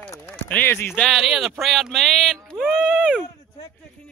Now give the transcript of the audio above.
And here's his dad here, the proud man. Woo!